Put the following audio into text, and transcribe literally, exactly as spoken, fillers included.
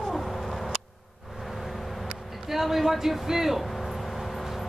And tell me what you feel.